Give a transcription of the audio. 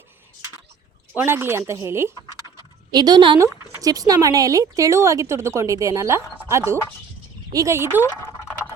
ಒಣಗಲಿ ಅಂತ ಹೇಳಿ. ಇದು ನಾನು ಚಿಪ್ಸ್ನ ಮಣೆಯಲ್ಲಿ ತೆಳುವಾಗಿ ತುರಿದುಕೊಂಡಿದ್ದೇನಲ್ಲ ಅದು. ಈಗ ಇದು.